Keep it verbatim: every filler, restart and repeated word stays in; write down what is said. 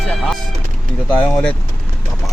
Dito tayo ulit.